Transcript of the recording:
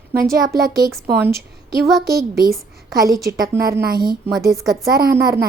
म्हणजे आपला cake sponge किंवा केक बेस खाली चिटकणार नाही, मध्येच कच्चा राहणार नाही.